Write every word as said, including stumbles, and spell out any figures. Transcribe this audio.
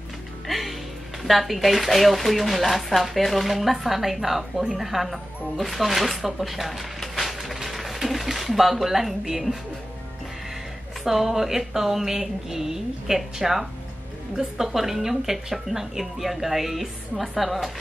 Dati guys, ayaw ko yung lasa, pero nung nasanay na ako, hinahanap ko. Gustong gusto ko siya. Bago lang din. So, ito, Maggi ketchup. Gusto ko rin yung ketchup ng India, guys. Masarap.